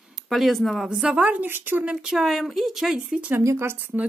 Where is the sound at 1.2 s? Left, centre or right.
Right.